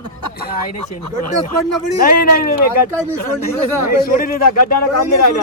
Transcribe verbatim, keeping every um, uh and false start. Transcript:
काय नाही शेण. गड्डच पडना पडी. नाही नाही नाही, नाही. काय नाही सोडली. नाही, सोडली ना, गड्डाला काम नाही राहिलं.